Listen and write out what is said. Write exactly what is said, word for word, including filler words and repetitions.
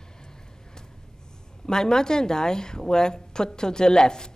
My mother and I were put to the left.